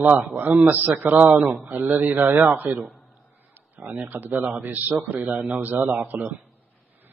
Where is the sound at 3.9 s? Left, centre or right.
Right.